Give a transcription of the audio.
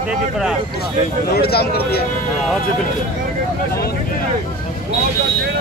Devipura. Road जाम कर दिया। हाँ जी बिल्कुल।